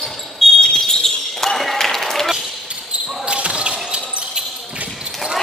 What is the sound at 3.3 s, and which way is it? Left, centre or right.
Basketball bounce, right.